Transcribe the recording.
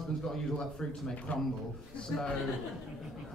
Husband's got to use all that fruit to make crumble, so.